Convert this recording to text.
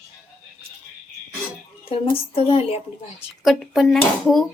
तर मस्त झाली आपली भाजी. कट पण नाही हो.